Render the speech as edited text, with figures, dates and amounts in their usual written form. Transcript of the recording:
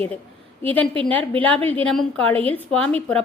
இதன் பின்னர் விழாவில் தினமும் காலையில் சுவாமி.